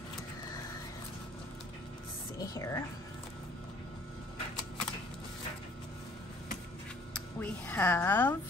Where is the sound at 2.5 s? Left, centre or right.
Centre.